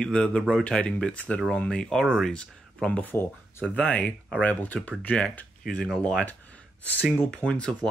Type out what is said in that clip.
The rotating bits that are on the orreries from before. So they are able to project, using a light, single points of